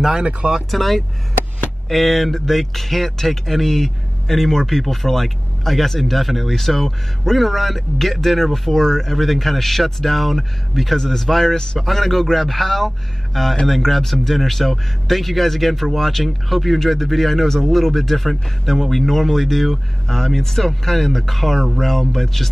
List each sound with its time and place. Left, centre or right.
0.2 s speech: right
0.7 s speech: centre